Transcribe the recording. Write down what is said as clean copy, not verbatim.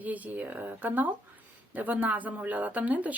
Її канал. Вона замовляла там ниточки.